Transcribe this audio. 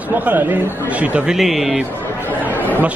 סמוך על אלין שהיא תביא לי.